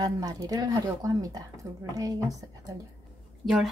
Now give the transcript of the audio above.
계란말이를 하려고 합니다. 둘, 넷, 여섯, 여덟, 열.